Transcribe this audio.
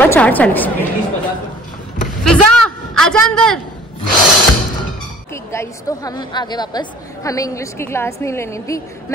4:40। फिजा आजा अंदर। गाइस तो हम आगे वापस, हमें इंग्लिश की क्लास नहीं लेनी थी।